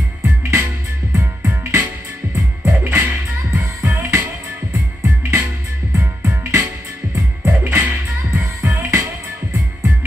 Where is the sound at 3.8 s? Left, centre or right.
Right.